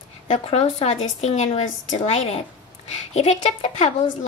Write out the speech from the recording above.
The crow saw this thing and was delighted. He picked up the pebbles,